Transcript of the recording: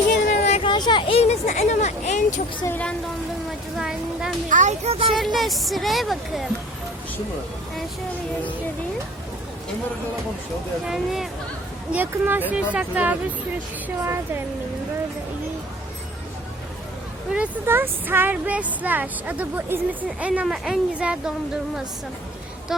Herkese merhaba arkadaşlar. İzmit'in en ama en çok sevilen dondurmacılarından biri. Arkadaşlar. Şöyle sıraya bakın. Ben şöyle göstereyim. Ömer Hoca'yla konuşuyor. Yani yakınlaştırırsak daha bir sürü kişi vardır eminim. Böyle iyi. Burası da Serbestler. Adı bu İzmit'in en ama en güzel dondurması.